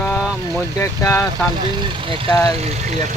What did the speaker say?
মধ্যে একটা সামথিং একটা ইয়ে।